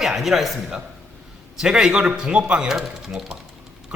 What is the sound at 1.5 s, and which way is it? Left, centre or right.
A man's voice, centre.